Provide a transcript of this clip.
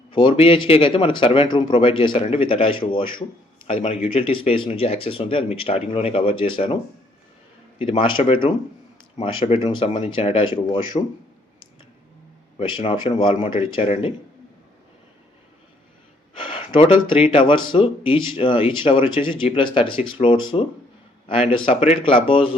4 బిహెచ్కేకి అయితే మనకు servant room provide చేశారండి with attached washroom. అది మనకి యూటిలిటీ స్పేస్ నుంచి యాక్సెస్ ఉంది. అది మీకు స్టార్టింగ్లోనే కవర్ చేశాను. ఇది master bedroom. Master bedroom సంబంధించిన attached washroom, western option, wall mounted ఇచ్చారండి. Total three towers, each tower వచ్చేసి G+36 floors and separate club house.